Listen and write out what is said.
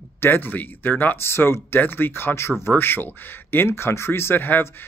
deadly. They're not so deadly controversial in countries that have